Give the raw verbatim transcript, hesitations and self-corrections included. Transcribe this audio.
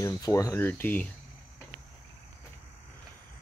M four hundred T.